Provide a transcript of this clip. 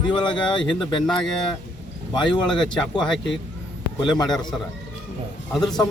ಒಳಗೆ ಹಿಂದೆ ಬೆನ್ನಾಗೆ ಬಾಯಿ ಒಳಗೆ ಚಾಕು ಹಾಕಿ ಕೊಲೆ ಮಾಡ್ಯಾರ ಸರ್. ಅದ್ರ.